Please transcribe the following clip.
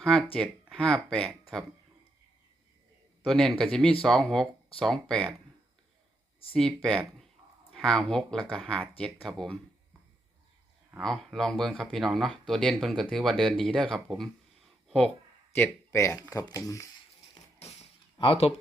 57 58 ครับ ตัวเน้นก็จะมี 26 28 48 56 แล้วก็57ครับผม เอาลองเบิ่งครับพี่น้องเนาะตัวเด่นเพิ่นก็ถือว่าเดินดีเด้อครับผม 6 7 8 ครับผม เอาทบ